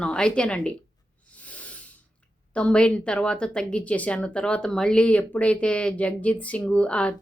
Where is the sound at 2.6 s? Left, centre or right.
Centre.